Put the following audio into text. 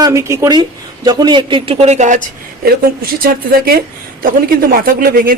আমি কি করি, যখনই একটু একটু করে গাছ এরকম কুশি ছাড়তে থাকে তখন কিন্তু মাথাগুলো ভেঙে।